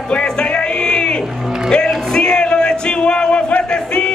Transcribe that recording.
Cuesta y ahí el cielo de Chihuahua fue testigo.